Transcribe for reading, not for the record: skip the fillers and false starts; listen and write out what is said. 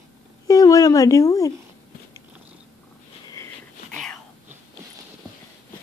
Yeah, what am I doing? Ow.